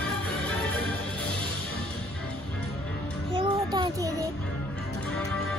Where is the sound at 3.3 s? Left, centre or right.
Centre.